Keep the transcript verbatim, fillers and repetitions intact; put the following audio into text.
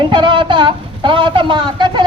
తర్వాత తర్వాత మా అక్క.